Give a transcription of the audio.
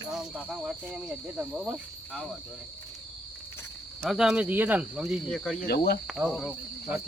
કાકા વાત કરી, અમે હેડે તાન, બરોબર? હા, વાંધો નહીં. હા, તો અમે જઈએ તાન રમજીજી. એ કરીએ. જવું હે? હવ.